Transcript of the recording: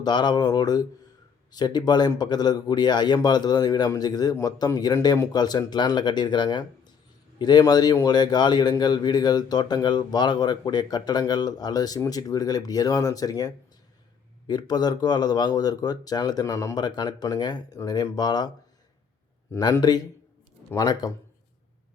Dharapuram road, Chettipalayam பக்கத்தில் இருக்கக்கூடிய ஐயம்பாளையத்தில் தான் இந்த வீடு அமைஞ்சிருக்குது. மொத்தம் 2.75 சென்ட் லேண்டில் கட்டியிருக்கிறாங்க. இதே மாதிரி உங்களுடைய காலி இடங்கள், வீடுகள், தோட்டங்கள், வாடகை வரக்கூடிய கட்டடங்கள் அல்லது சிமெண்ட் ஷீட் வீடுகள் இப்படி எதுவாக இருந்தாலும் சரிங்க, விற்பதற்கோ அல்லது வாங்குவதற்கோ சேனலுக்கு நான் நம்பரை கனெக்ட் பண்ணுங்கள். என்னுடைய நேம் பாலா. நன்றி, வணக்கம்.